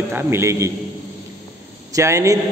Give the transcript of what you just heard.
मिलेगी। चयनित।